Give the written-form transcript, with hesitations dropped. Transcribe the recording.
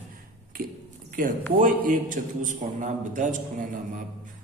કે કોઈ એક ચતુષ્કોણના બધા જ ખૂણાના માપ.